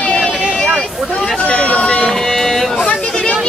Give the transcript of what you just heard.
おまけで練乳。